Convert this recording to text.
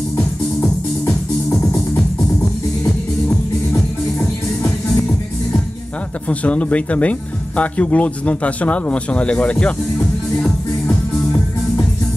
Tá funcionando bem também. Aqui o Glodes não tá acionado, vamos acionar ele agora aqui, ó.